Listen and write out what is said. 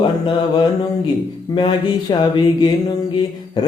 ಅನ್ನವ ನುಂಗಿ, ಮ್ಯಾಗಿ ಶಾವಿಗೆ ನುಂಗಿ.